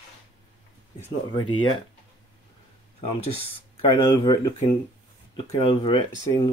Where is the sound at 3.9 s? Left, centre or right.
Centre.